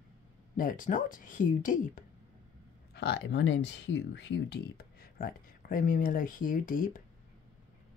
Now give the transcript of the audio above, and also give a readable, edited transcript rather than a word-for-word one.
No, it's not Hugh Deep. Hi, my name's Hugh, Hugh Deep. Right, chromium yellow hue deep.